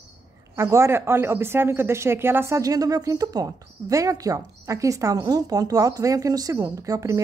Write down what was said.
Agora, olha, observem que eu deixei aqui a laçadinha do meu quinto ponto. Venho aqui, ó, aqui está um ponto alto, venho aqui no segundo, que é o primeiro.